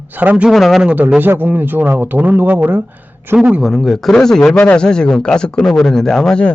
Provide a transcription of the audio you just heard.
사람 죽어나가는 것도 러시아 국민이 죽어나가고 돈은 누가 벌어요? 중국이 버는 거예요. 그래서 열받아서 지금 가스 끊어버렸는데 아마.